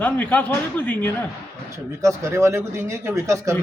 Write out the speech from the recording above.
हम विकास वाले को देंगे ना। अच्छा, विकास करे वाले को देंगे कि विकास करने?